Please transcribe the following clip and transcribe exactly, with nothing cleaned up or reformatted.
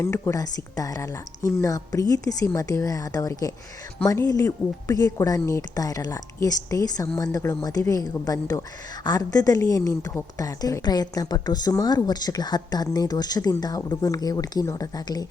ಗಂಡು ಕೂಡ ಸಿಗ್ತಾ ಇರಲ್ಲ. ಇನ್ನು ಪ್ರೀತಿಸಿ ಮದುವೆ ಆದವರಿಗೆ ಮನೆಯಲ್ಲಿ ಒಪ್ಪಿಗೆ ಕೂಡ ನೀಡ್ತಾ ಇರಲ್ಲ. ಎಷ್ಟೇ ಸಂಬಂಧಗಳು ಮದುವೆಗೆ ಬಂದು ಅರ್ಧದಲ್ಲಿಯೇ ನಿಂತು ಹೋಗ್ತಾ ಇರ್ತವೆ. ಪ್ರಯತ್ನ ಪಟ್ಟರು ಸುಮಾರು ವರ್ಷಗಳ ಹತ್ತು ಹದಿನೈದು ವರ್ಷದಿಂದ ಹುಡುಗನಿಗೆ ಹುಡುಗಿ ನೋಡೋದಾಗಲಿ.